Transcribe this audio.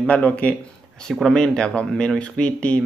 Il bello è che sicuramente avrò meno iscritti,